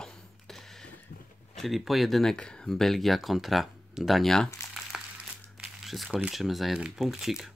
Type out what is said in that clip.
Czyli pojedynek Belgia kontra Dania. Wszystko liczymy za jeden punkcik.